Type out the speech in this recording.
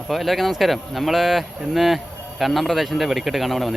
അപ്പോൾ എല്ലാവർക്കും നമസ്കാരം. നമ്മൾ ഇന്ന് കണ്ണമ്പ്ര ദേശന്റെ വെടിക്കെട്ട് കാണാൻ വേണ്ടി.